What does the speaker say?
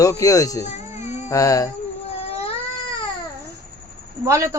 তো কি হয়েছে? হ্যাঁ। বলো।